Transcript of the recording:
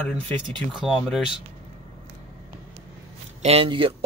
152 kilometers. And you get